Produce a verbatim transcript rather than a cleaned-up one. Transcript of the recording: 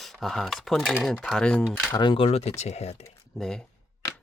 아하, 스펀지는 다른 다른 걸로 대체해야 돼. 네.